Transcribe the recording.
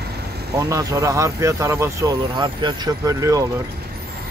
Ondan sonra harfiyat arabası olur, harfiyat şoförlüğü olur.